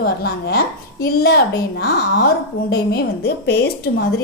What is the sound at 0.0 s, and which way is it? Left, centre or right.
A woman's voice, left.